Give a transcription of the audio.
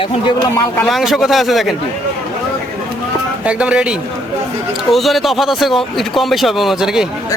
এখন যেগুলো মাল মাংস কোথায় আছে দেখেন, একদম রেডি। ওজনে তফাৎ আছে, একটু কম বেশি হবে মনে হচ্ছে নাকি?